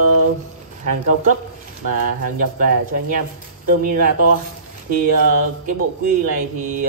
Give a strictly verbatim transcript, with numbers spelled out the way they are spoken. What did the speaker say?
Hàng cao cấp mà hàng nhập về cho anh em Terminator. Thì uh, cái bộ quy này thì.